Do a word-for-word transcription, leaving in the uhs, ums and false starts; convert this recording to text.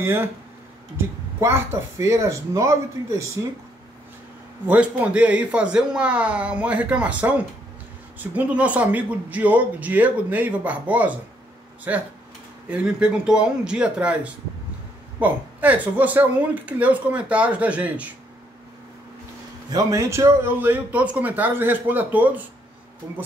Manhã de quarta-feira, às nove e trinta e cinco. Vou responder aí, fazer uma, uma reclamação. Segundo o nosso amigo Diogo, Diego Neiva Barbosa, certo? Ele me perguntou há um dia atrás. Bom, Edson, você é o único que lê os comentários da gente. Realmente eu, eu leio todos os comentários e respondo a todos. Como